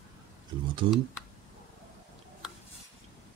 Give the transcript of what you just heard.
El botón.